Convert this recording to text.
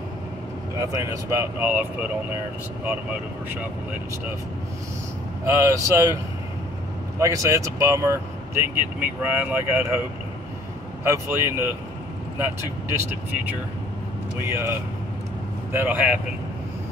I think that's about all I've put on there, automotive or shop related stuff. So, like I said, it's a bummer. Didn't get to meet Ryan like I'd hoped. Hopefully in the not too distant future, that'll happen.